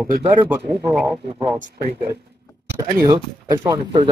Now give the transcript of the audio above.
Bit better, but overall, it's pretty good. So anywho, I just want to show you.